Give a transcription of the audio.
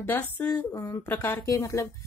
10 प्रकार के मतलब।